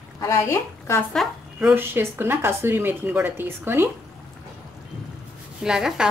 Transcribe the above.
అలాగే కాస్త రోస్ట్ చేసుకున్న కసూరి మేతిని కూడా తీసుకొని ఇలాగా.